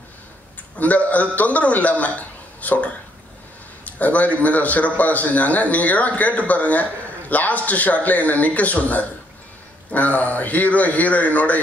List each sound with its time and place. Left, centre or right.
0.7 s a man's voice: left